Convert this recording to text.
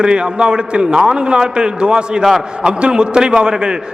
அல்லாஹ்விடத்தில் 4 நாட்கள் துவா செய்தார் அப்துல் முத்தலிப் அவர்கள்.